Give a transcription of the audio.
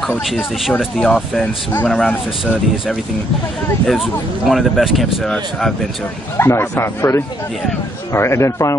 Coaches, they showed us the offense. We went around the facilities, everything. It was one of the best campuses I've been to. Nice, huh? Pretty? Yeah. All right, and then finally.